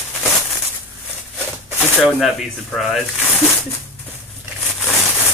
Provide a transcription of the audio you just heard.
Which I would not be surprised.